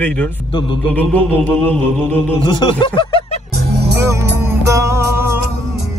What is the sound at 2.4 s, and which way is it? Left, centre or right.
Speech, centre.